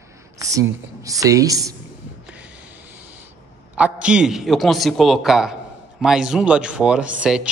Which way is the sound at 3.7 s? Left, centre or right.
Centre.